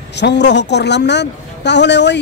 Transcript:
সংগ্রহ করলাম না, তাহলে ওই।